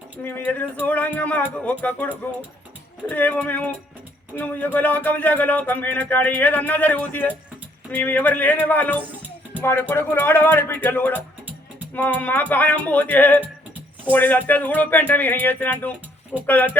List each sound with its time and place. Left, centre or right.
0.3 s speech: left
9.9 s music: left
10.8 s speech: left
16.3 s speech: left